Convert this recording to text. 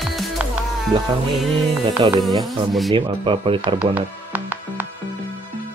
Belakangnya ini nggak tahu deh ini ya, aluminium apa polikarbonat.